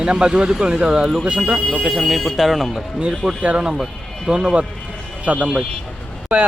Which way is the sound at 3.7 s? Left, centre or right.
Centre.